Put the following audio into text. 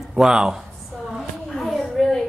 Wow. So I am really